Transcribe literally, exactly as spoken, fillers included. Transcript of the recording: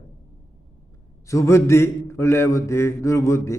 ಸುಬುದ್ಧಿ ಒಳ್ಳೆಯ ಬುದ್ಧಿ, ದುರ್ಬುದ್ಧಿ.